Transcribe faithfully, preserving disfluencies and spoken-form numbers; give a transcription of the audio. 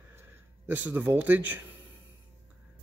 This is the voltage.